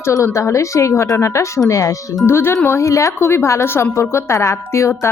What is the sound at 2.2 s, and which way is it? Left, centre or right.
Speech, left.